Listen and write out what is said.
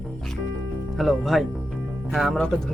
Hello ভাই, হ্যাঁ আমরা ওকে ধরে।